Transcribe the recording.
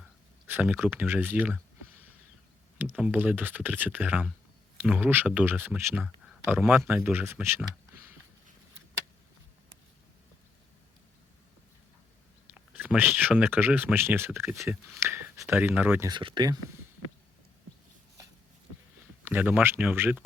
Самі крупні вже з'їли. Ну, там були до 130 грам. Ну, груша дуже смачна. Ароматна і дуже смачна. Що не кажи, смачні все-таки ці старі народні сорти. Для домашнього вжитку.